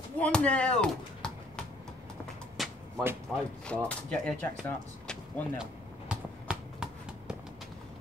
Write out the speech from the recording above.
1-0. I start. Yeah, Jack starts. 1-0.